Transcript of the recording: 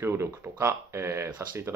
協力とか、させていただ